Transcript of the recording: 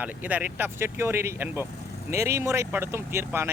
இதை rid of செர்டியோரரி என்போம். நெறிமுறைப்படுத்தும் தீர்ப்பாணை.